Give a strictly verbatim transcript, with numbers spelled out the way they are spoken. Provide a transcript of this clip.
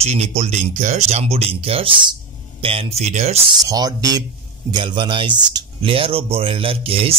Nipple drinkers, jumbo drinkers, pan feeders, hot dip galvanized layer of broiler cage.